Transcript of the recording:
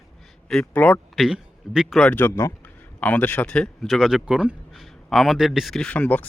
এই প্লটটি বিক্রয়ের জন্য আমাদের সাথে যোগাযোগ করুন। আমাদের ডিসক্রিপশন বক্স।